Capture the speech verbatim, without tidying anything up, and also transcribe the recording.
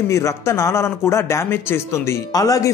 మీ రక్త నాళాలను కూడా డ్యామేజ్ చేస్తుంది. అలాగే.